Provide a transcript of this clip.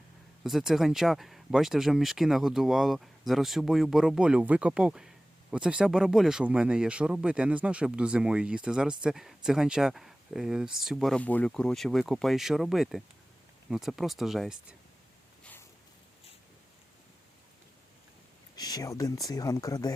Оце циганча, бачите, вже мішки нагодувало. Зараз всю мою бараболю викопав. Оце вся бараболя, що в мене є. Що робити? Я не знаю, що я буду зимою їсти. Зараз це циганча всю бараболю, коротше, викопає, що робити. Ну це просто жесть. Ще один циган краде.